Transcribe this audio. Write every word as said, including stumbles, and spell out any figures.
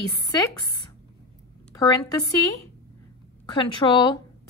Six, parenthesis, control